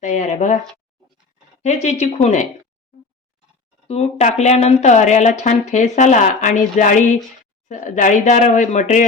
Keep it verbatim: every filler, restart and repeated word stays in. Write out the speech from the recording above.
तयार आहे. बघा, हेच याची खूण आहे. तूप टाकल्यानंतर याला छान फेस आला आणि जाळी जाळीदार मटेरियल.